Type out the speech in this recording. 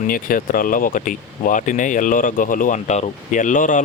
పుణ్యక్షేత్రాల్లో ఒకటి. వాటినే ఎల్లోరా గుహలు అంటారు. ఎల్లోరాలో.